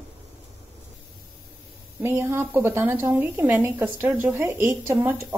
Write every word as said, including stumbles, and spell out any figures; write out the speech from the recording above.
मैं यहाँ आपको बताना चाहूंगी कि मैंने कस्टर्ड जो है एक चम्मच।